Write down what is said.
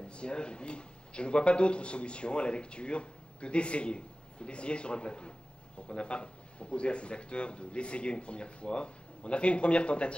J'ai dit, je ne vois pas d'autre solution à la lecture que d'essayer sur un plateau. Donc on a pas proposé à ces acteurs de l'essayer une première fois. On a fait une première tentative.